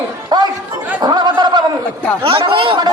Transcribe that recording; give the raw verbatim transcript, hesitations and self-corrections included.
ওই।